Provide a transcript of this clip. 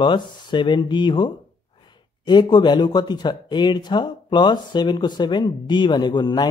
Plus 7d हो। ए को value कति छ? 8 छ, प्लस 7 को 7, डी भनेको 9।